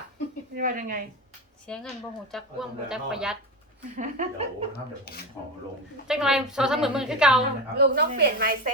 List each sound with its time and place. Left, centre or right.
0.5 s a woman's voice: right
1.6 s speech: centre
3.9 s a woman's voice: right
5.1 s speech: left
6.1 s speech: centre
7.8 s a woman's voice: right